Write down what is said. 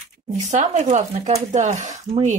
И самое главное, когда мы